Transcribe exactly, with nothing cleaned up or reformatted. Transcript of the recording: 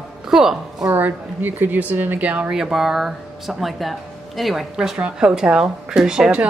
Cool. Or you could use it in a gallery, a bar, something like that. Anyway, restaurant. Hotel, cruise ship. Hotel.